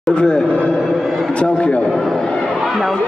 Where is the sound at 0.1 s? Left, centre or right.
Centre.